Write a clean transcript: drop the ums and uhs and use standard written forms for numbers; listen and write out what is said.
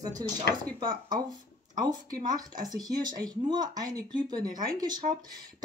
Natürlich aufgemacht. Also hier ist eigentlich nur eine Glühbirne reingeschraubt.